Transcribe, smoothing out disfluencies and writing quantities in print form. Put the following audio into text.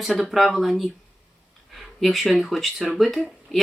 До правила "ні". Якщо я не хочу це робити, я